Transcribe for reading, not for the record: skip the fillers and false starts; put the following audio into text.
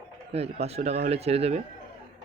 ঠিক আছে, 500 টাকা হলে ছেড়ে দেবে।